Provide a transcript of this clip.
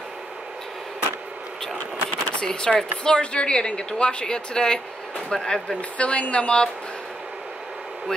Which I don't know if you can see. Sorry if the floor is dirty, I didn't get to wash it yet today, but I've been filling them up.